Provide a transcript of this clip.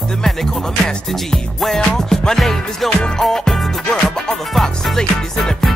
The man they call a Master Gee. Well, my name is known all over the world by all the foxy ladies and the pretty.